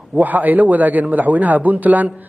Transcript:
Waxa ay la wadaageen madaxweynaha Puntland.